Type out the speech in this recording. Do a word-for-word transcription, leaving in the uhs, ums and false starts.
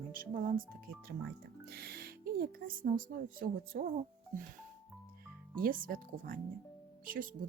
Менше баланс такий тримайте. І якась на основі всього цього є святкування. Щось буде.